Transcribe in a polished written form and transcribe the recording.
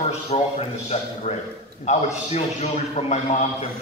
First girlfriend in the second grade. I would steal jewelry from my mom to